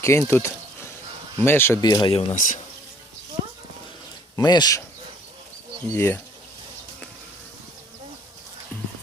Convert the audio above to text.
Кинь, тут миша бігає у нас. Миш є.